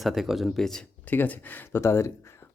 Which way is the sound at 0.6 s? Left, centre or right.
Centre.